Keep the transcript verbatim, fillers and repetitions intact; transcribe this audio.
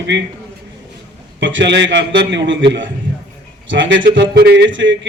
तुम्ही पक्षाला एक आमदार निवडून दिला. सांगायचं तात्पर्य हेच आहे की.